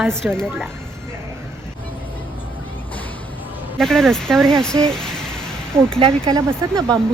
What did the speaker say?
$5ला. आपल्याकडे रस्त्यावर हे असे पोटल्या विकायला बसतात ना, बांबू.